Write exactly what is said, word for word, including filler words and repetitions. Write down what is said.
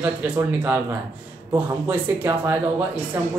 का थ्रेशोल्ड निकाल रहा है। तो हमको इससे क्या फ़ायदा होगा, इससे हमको।